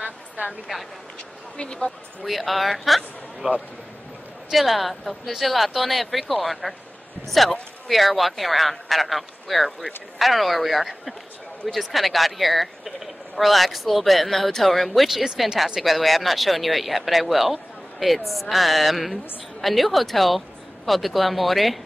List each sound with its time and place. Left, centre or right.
0.0 s a sound: right
1.6 s speech: left
2.2 s speech: centre
3.4 s a man's voice: right
4.6 s speech: centre
15.0 s speech: centre